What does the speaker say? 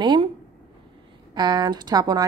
Name and tap on